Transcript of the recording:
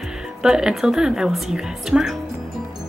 But until then, I will see you guys tomorrow.